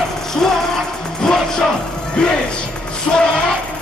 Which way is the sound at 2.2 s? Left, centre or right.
Left.